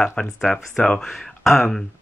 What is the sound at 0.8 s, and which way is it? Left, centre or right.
Speech, left.